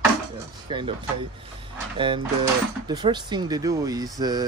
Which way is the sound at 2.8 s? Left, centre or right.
Centre.